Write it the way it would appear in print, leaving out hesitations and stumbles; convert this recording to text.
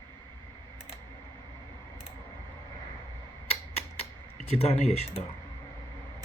İki tane geçti daha.